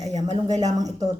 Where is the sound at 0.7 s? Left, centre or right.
Centre.